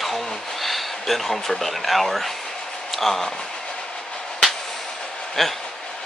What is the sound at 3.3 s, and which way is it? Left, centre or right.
Train, centre.